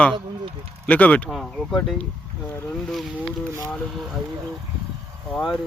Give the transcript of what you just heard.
లెక్క పెట్టు. 1, 2, 3, 4, 5, 6.